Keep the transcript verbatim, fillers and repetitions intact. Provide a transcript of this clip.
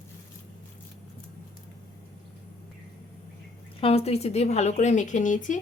সমস্ত কিছু দিয়ে ভালো করে মেখে নিয়েছি।